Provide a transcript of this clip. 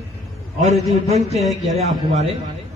और यदि बोलते हैं कि अरे आप हमारे।